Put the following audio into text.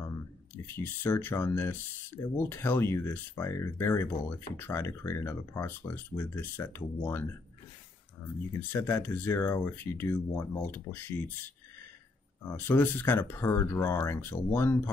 If you search on this, it will tell you this variable if you try to create another parts list with this set to 1. You can set that to 0 if you do want multiple sheets. So this is kind of per drawing. So one